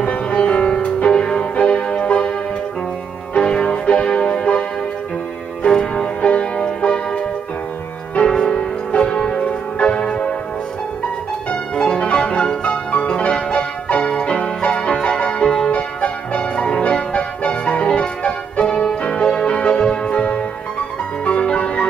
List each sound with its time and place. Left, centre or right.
0.0 s music: left
3.3 s music: left
5.7 s music: left
8.3 s music: centre
12.0 s music: left